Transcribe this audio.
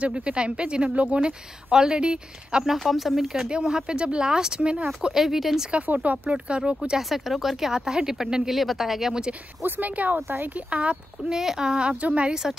के टाइम पे जिन लोगों ने ऑलरेडी अपना फॉर्म सबमिट कर दिया, वहाँ पे जब लास्ट में ना आपको एविडेंस का फ़ोटो अपलोड करो, कुछ ऐसा करो करके आता है, डिपेंडेंट के लिए बताया गया मुझे। उसमें क्या होता है कि आपने आप जो मैरिज।